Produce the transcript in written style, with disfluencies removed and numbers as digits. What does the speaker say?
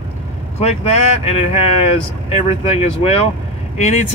Click that and it has everything as well.